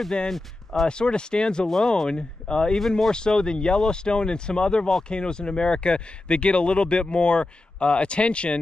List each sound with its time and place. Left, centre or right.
0.3 s speech: centre
0.8 s speech: left